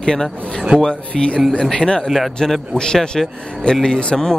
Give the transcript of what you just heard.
حكينا هو في الانحناء اللي على الجنب والشاشه اللي يسموها.